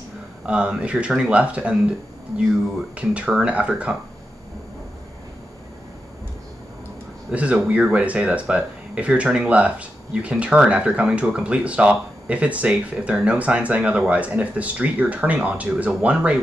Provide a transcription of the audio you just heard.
If you're turning left and you can turn after this is a weird way to say this, but if you're turning left, you can turn after coming to a complete stop if it's safe, if there are no signs saying otherwise, and if the street you're turning onto is a one-way.